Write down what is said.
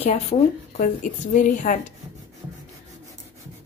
Careful, because it's very hard.